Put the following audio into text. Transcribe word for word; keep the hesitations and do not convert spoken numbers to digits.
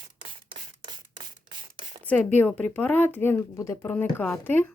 Це біопрепарат, він буде проникати.